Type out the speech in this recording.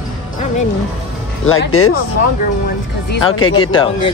Not many. Like this? I just want longer ones because these ones look longer. Okay, get those.